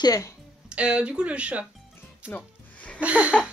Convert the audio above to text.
Du coup, le chat. Non.